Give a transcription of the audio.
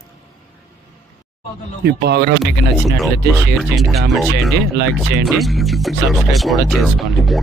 ఈ ప్రోగ్రామ్ మీకు నచ్చినట్లయితే షేర్ చేయండి, కామెంట్ చేయండి, లైక్ చేయండి, సబ్స్క్రైబ్ కూడా చేసుకోండి.